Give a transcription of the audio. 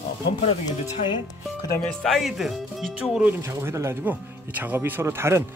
범퍼라든가 이런 차에, 그 다음에 사이드 이쪽으로 좀 작업해달라 가지고 이 작업이 서로 다른.